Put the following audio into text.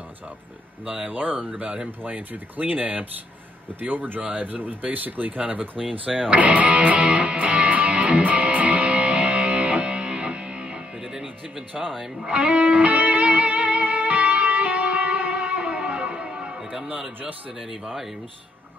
On top of it. And then I learned about him playing through the CleanAmps with the overdrives, and it was basically kind of a clean sound. But at any given time, like, I'm not adjusting any volumes.